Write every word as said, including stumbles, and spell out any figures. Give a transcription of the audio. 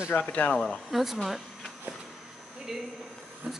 Drop it down a little. That's smart. Hey, dude. That's